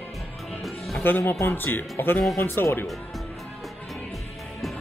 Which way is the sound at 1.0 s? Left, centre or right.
Left.